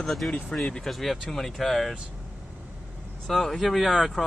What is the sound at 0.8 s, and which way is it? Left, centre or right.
Speech, centre.